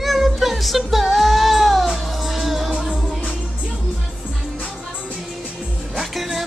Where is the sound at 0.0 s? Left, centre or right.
Centre.